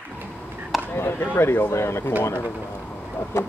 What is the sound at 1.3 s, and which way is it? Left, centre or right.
Speech, left.